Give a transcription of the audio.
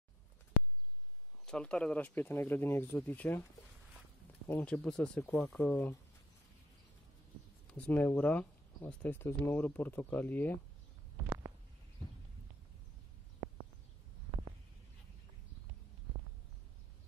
Salutare, dragi prieteni ai grădinii exotice! Au început să se coacă zmeura. Asta este o zmeură portocalie.